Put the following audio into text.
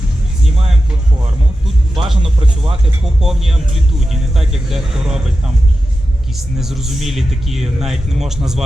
Знімаємо платформу. Тут бажано працювати по повній амплітуді, не так, як дехто робить там якісь незрозумілі такі, навіть не можна назвати.